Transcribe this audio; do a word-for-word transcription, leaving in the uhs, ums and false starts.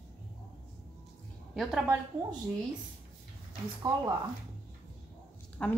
Eu trabalho com giz escolar. A minha